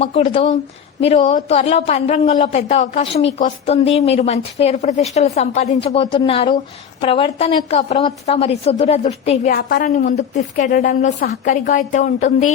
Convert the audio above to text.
నమ్మకూడదు. మీరు త్వరలో పని రంగంలో పెద్ద అవకాశం మీకు వస్తుంది. మీరు మంచి పేరు ప్రతిష్టలు సంపాదించబోతున్నారు. ప్రవర్తన యొక్క అప్రమత్తత మరియు సుదూర దృష్టి వ్యాపారాన్ని ముందుకు తీసుకెళ్లడంలో సహకారిగా అయితే ఉంటుంది.